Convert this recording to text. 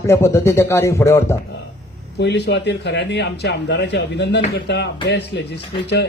आपल्या पद्दतीन ते कार्य फुडें व्हरता. पयली सुवातेर खऱ्यांनी आमच्या आमदाराचें अभिनंदन करता. Best legislature.